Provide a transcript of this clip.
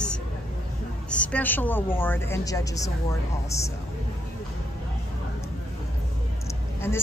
Special Award and Judges Award also. And this